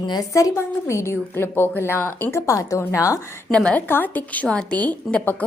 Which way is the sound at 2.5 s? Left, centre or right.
Left.